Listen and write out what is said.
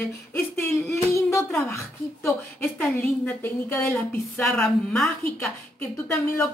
Este lindo trabajito, esta linda técnica de la pizarra mágica, que tú también lo